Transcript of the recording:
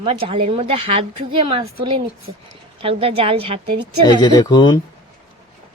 আমার জালের মধ্যে হাত ঢুকিয়ে মাছ তুলে নিচ্ছে, ঠাকুরদা জাল ঝাড়তে দিচ্ছে না। এই যে দেখুন।